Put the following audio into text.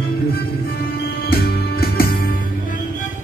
(no speech)